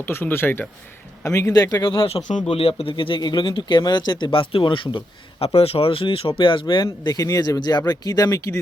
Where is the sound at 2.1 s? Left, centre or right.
Left.